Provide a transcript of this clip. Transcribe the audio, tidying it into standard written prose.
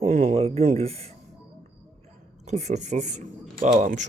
10 numara dümdüz kusursuz bağlanmış.